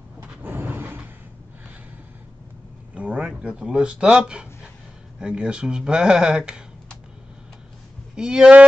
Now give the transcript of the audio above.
All right, got the list up. And guess who's back? Yo!